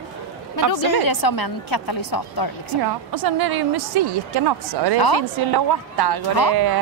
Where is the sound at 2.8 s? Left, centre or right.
Right.